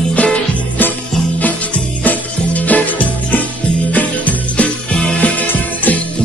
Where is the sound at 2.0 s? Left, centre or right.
Left.